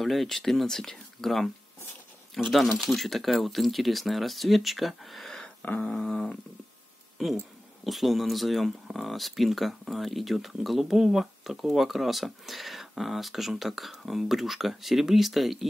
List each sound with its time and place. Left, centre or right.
0.0 s speech: centre
2.5 s speech: centre
5.6 s beatboxing: left
5.9 s a sound: centre
7.2 s speech: centre